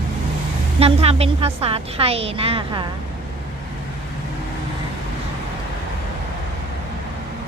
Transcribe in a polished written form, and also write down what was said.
นำทางเป็นภาษาไทยนะคะ